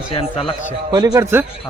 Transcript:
यांचा लक्ष. पलीकडचं.